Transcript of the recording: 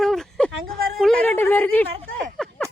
அங்க பாருங்க. புல்லு கட்டு மெரிச்சு.